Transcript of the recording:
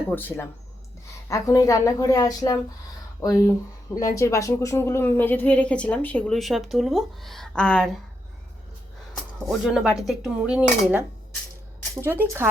করছিলাম। এখন এই রান্নাঘরে আসলাম, ওই লাঞ্চের বাসন কুসনগুলো মেজে ধুয়ে রেখেছিলাম, সেগুলোই সব তুলবো। আর ওর জন্য বাটিতে একটু মুড়ি নিয়ে নিলাম, যদি খায়।